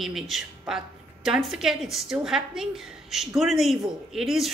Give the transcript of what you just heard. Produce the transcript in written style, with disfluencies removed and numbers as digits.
Image. But don't forget, it's still happening. Good and evil. It is.